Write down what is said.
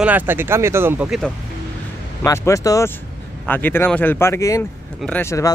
Hasta que cambie todo un poquito. Más puestos. Aquí tenemos el parking reservado.